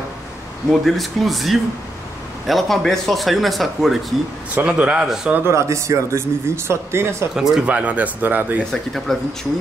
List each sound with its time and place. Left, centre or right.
0.7 s speech: centre
4.6 s a man's voice: centre
5.4 s speech: right
7.3 s a man's voice: centre
7.6 s speech: right
8.7 s speech: centre